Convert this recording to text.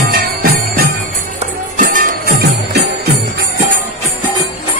(no speech)